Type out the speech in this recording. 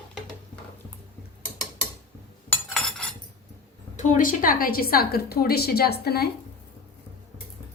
थोडीशी टाकायची साखर, थोडीशी, जास्त नाही.